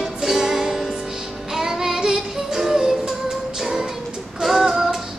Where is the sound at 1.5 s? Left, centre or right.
Centre.